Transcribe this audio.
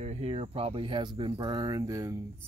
Here probably has been burned in